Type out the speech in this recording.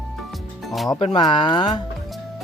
อ๋อ เป็นหมา